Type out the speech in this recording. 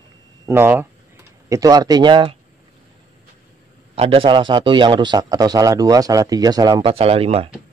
0, itu artinya ada salah satu yang rusak, atau salah 2, salah 3, salah 4, salah 5.